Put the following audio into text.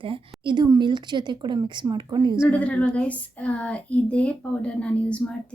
ಇದು ಮಿಲ್ಕ್ ಜೊತೆ ಕೂಡ ಮಿಕ್ಸ್ ಮಾಡ್ಕೊಂಡು ಯೂಸ್ ನೋಡಿದ್ರಲ್ವ ಗೈಸ್, ಇದೇ ಪೌಡರ್ ನಾನು ಯೂಸ್ ಮಾಡ್ತೀನಿ.